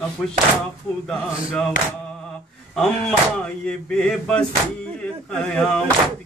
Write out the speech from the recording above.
अफशा खुदा गवाह। अम्मा ये बेबसी क़यामत।